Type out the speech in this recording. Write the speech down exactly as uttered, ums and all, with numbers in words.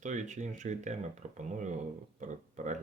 Тої чи іншої теми пропоную перегляд.